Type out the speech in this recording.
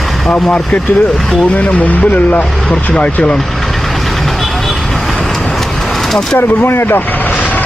ആ മാർക്കറ്റിൽ പോകുന്നതിന് മുമ്പിലുള്ള കുറച്ച് കാഴ്ചകളാണ്. നമസ്കാരം, ഗുഡ് മോർണിംഗ് ചേട്ടാ.